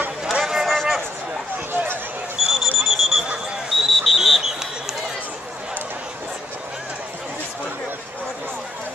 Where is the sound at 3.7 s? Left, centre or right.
Centre.